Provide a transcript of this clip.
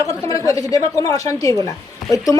কথা তোমার কইতেছি, দেখবা কোনো অশান্তি হইব না। ওই তোমার।